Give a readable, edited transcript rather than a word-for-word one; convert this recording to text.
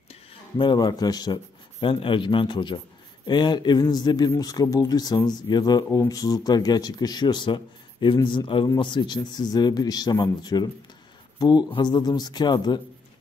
Merhaba arkadaşlar, ben Ercüment Hoca. Eğer evinizde bir muska bulduysanız ya da olumsuzluklar gerçekleşiyorsa evinizin arınması için sizlere bir işlem anlatıyorum. Bu hazırladığımız kağıdı